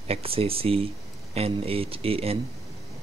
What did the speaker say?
XACNHAN.